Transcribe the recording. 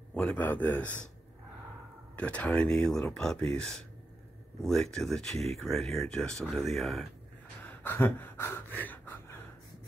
What about this? The tiny little puppies lick to the cheek right here just under the eye.